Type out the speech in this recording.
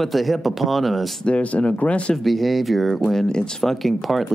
With the hippopotamus, there's an aggressive behavior when it's fucking partly.